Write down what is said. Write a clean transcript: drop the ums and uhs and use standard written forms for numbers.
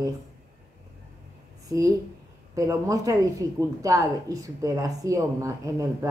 ¿Sí? Pero muestra dificultad y superación en el